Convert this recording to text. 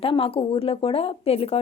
మాకు ఊర్లో కూడా పెళ్లి.